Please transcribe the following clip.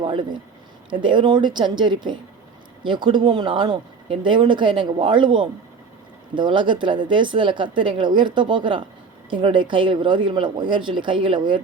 வாழுவேன். என் தேவனோடு சஞ்சரிப்பேன். என் குடும்பமும் நானும் என் தேவனுக்காய் நாங்கள் வாழுவோம். இந்த உலகத்தில், அந்த தேசத்தில் கர்த்தர் எங்களை உயர்த்த போகிறார். எங்களுடைய கைகள் விரோதிகள் மேலே உயர் சொல்லி கைகளை உயர்த்தி.